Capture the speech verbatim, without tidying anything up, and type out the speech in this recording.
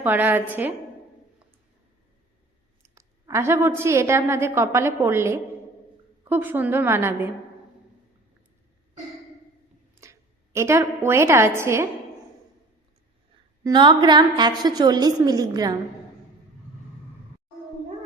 করা আছে। আশা করছি এটা আপনাদের কপালে পড়লে খুব সুন্দর মানাবে। এটার ওয়েট আছে ন গ্রাম একশো চল্লিশ মিলিগ্রাম।